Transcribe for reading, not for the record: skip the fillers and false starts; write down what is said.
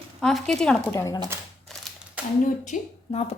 Half kg കണക്കൂട്ടിയാൽ മതി കണ്ടോ, 540.